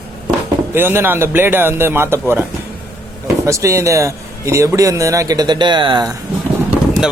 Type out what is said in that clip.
இது வந்து நான் அந்த பிளேடை வந்து மாற்ற போகிறேன். ஃபஸ்ட்டு இது எப்படி இருந்ததுன்னா கிட்டத்தட்ட இந்த